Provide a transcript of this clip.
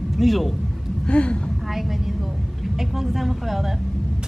Niezel. Hi, ik ben Niezel. Ik vond het helemaal geweldig.